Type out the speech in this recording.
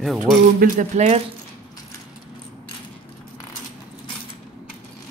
Yeah, to build the players.